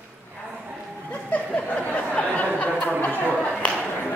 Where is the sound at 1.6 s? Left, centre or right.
Left.